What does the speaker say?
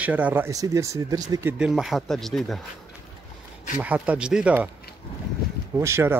الشارع الرئيسي ديال سيدي دريس اللي كيدير محطة جديدة. محطة جديدة هو الشارع.